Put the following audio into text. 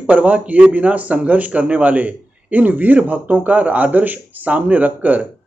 परवाह किए बिना संघर्ष करने वाले इन वीर भक्तों का आदर्श सामने रखकर।